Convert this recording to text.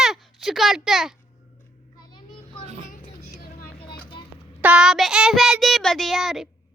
Çıkarttı. Kalemi korumaya çalışıyorum arkadaşlar. Tabi efendim hadi yarim.